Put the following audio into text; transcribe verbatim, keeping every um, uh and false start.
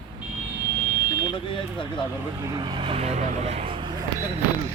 ती मुलं काही यायच्या सारखे धाब्यावर बसलेली संध्याकाळच्या टायमाला.